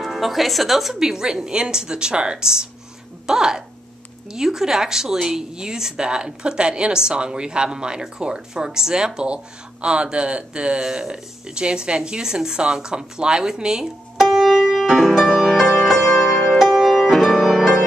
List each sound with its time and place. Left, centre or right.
0.0 s speech: centre
0.9 s speech: centre
15.8 s music: centre